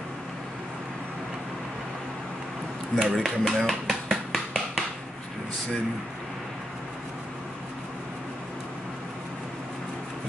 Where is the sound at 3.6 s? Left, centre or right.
Centre.